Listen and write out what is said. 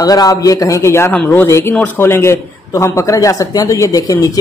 अगर आप ये कहें कि यार हम रोज़ एक ही नोट्स खोलेंगे तो हम पकड़े जा सकते हैं। तो ये देखिए नीचे।